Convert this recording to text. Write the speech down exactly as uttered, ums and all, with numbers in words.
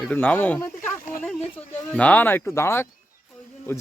একটু নামো। না না, একটু দাঁড়াক। ও।